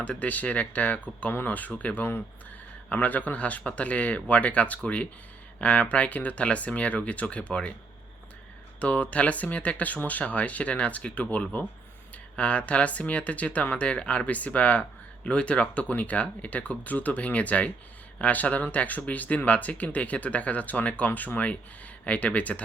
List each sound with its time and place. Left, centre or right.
0.0 s speech: left
8.8 s speech: left